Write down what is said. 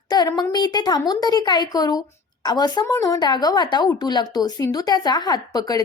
तर मग मी इथे थांबून तरी काय करू? असं म्हणून राघव आता उठू लागतो. सिंधू त्याचा हात पकडते.